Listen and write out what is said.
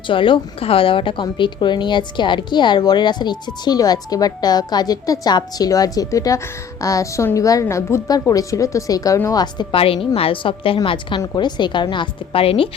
চলো খাওয়া দাওয়াটা কমপ্লিট করে নিই আজকে আর কি। আর বরের আসার ইচ্ছে ছিল আজকে, বাট কাজেরটা চাপ ছিল, আর যেহেতু এটা শনিবার নয় বুধবার পড়েছিল, তো সেই কারণে ও আসতে পারেনি, সপ্তাহের মাঝখান করে, সেই কারণে আসতে পারেনি।